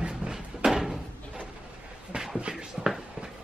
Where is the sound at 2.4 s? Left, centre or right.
Centre.